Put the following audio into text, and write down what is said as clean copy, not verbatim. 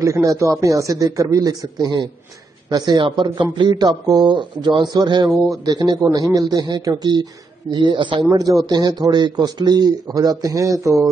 लिखना है तो आप यहाँ से देखकर भी लिख सकते हैं। वैसे यहाँ पर कंप्लीट आपको जो आंसर है वो देखने को नहीं मिलते हैं, क्योंकि ये असाइनमेंट जो होते हैं थोड़े कॉस्टली हो जाते हैं, तो।